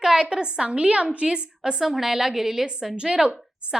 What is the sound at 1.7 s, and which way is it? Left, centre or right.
Speech, centre.